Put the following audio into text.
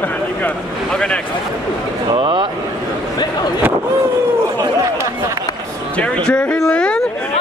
You go. I'll go next. Jerry. Jerry Lynn?